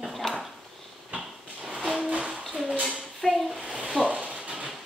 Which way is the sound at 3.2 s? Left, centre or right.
Centre.